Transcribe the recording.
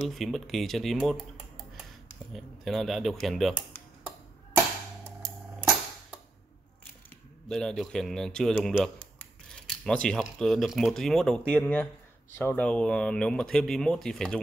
Phím bất kỳ trên remote. Thế là đã điều khiển được. Đây là điều khiển chưa dùng được. Nó chỉ học được một remote đầu tiên nhé. Sau đầu nếu mà thêm remote thì phải dùng.